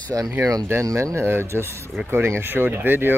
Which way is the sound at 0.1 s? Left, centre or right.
Right.